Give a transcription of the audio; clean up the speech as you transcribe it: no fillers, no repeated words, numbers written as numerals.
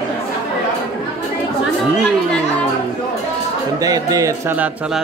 Diet, diet, salad, salad.